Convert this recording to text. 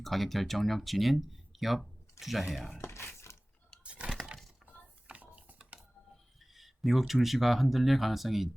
가격 결정력 지닌 기업 투자해야. 미국 증시가 흔들릴 가능성이.